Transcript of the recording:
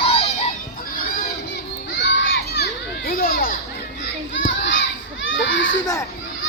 Gel oradan. Topu düşürme.